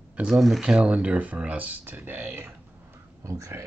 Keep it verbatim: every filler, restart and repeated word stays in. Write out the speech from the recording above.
Is on the calendar for us today. Okay.